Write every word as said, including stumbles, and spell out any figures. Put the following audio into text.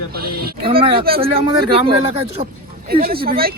কেননা অ্যাকচুয়ালি আমাদের গ্রাম এলাকায় তো সব কৃষিজীবী।